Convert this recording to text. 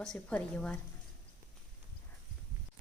પછી ફરી વાર.